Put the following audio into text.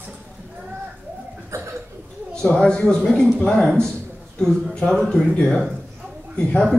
So as he was making plans to travel to India, he happened